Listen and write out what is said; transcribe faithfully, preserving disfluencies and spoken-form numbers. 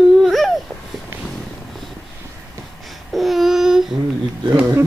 What are you doing?